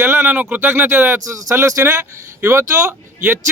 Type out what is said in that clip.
ಎಲ್ಲ ನಾನು ಕೃತಜ್ಞತೆ ಸಲ್ಲಿಸ್ತೀನಿ. ಇವತ್ತು ಹೆಚ್ಚಿನ.